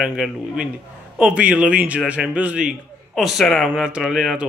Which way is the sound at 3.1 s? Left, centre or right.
Centre.